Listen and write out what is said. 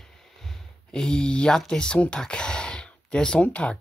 Ja, der Sonntag. Der Sonntag.